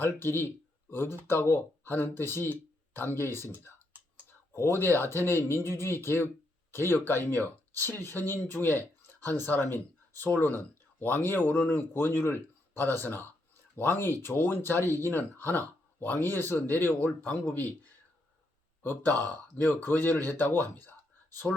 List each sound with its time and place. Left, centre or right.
0.0 s a man's voice: left
18.8 s a man's voice: left